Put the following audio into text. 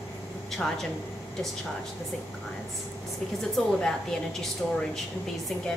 charge and discharge the zinc ions, because it's all about the energy storage, and these zinc